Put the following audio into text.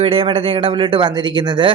Video നിങ്ങളുടെ മുന്നിലോട്ട് വന്നിരിക്കുന്നത്.